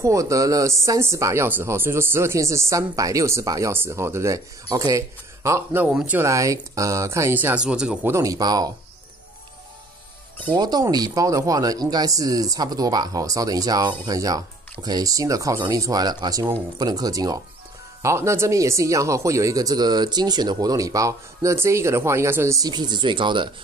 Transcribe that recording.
获得了30把钥匙哈，所以说12天是360把钥匙哈，对不对？OK，好，那我们就来看一下说这个活动礼包哦。活动礼包的话呢，应该是差不多吧。好，稍等一下哦，我看一下哦。OK，新的犒赏令出来了啊，先锋虎不能氪金哦。好，那这边也是一样哈，会有一个这个精选的活动礼包。那这一个的话，应该算是 CP 值最高的。